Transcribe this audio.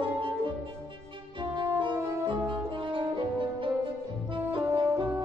(no speech)